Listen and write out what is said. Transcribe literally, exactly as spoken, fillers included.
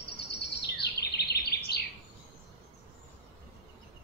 (no speech)